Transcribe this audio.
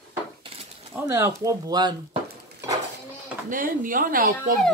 Ọ na-akwọbụ anụ. N'enyi ọ na-akwọbụ.